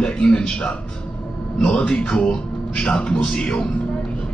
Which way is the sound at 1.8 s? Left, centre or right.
Left.